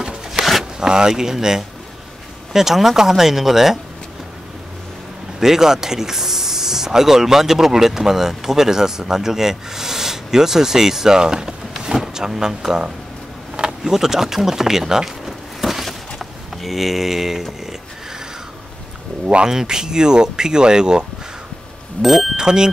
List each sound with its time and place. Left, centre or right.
0.0 s zipper: centre
0.7 s speech: centre
5.4 s speech: centre
15.6 s a sound: centre
19.4 s speech: centre
22.0 s speech: centre
22.4 s speech: centre